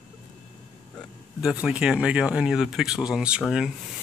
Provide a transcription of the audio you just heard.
Definitely can't make out any of the pixels on the screen.